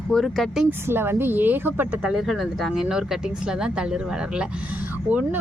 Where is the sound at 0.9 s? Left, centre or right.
Right.